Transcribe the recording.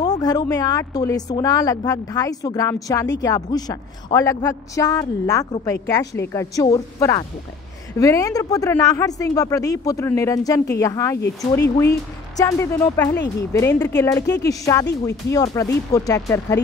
दो घरों में 8 तोले सोना, लगभग 250 ग्राम चांदी के आभूषण और लगभग 4 लाख रुपए कैश लेकर चोर फरार हो गए। वीरेंद्र पुत्र नाहर सिंह व प्रदीप पुत्र निरंजन के यहाँ ये चोरी हुई। चंद दिनों पहले ही वीरेंद्र के लड़के की शादी हुई थी और प्रदीप को ट्रैक्टर खरीद।